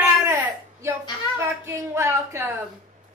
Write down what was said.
It. You're fucking welcome.